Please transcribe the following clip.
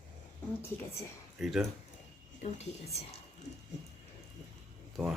ঠিক আছে। এইটা? এটাও ঠিক আছে। তোমার।